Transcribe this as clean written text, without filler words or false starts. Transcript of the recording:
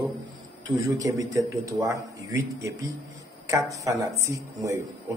Toujou kenbe tèt loto a 8 epi 4 fanatik mwen yo.